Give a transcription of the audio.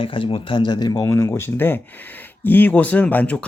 가지 못한 자들이 머무는 곳인데 이곳은 만족.